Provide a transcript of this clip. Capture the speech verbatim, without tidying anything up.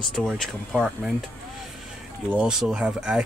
Storage compartment. You'll also have access.